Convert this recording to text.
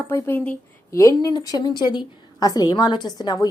తప్పైపోయింది? ఏంటి నిన్ను క్షమించేది? అసలు ఏం ఆలోచిస్తున్నావు?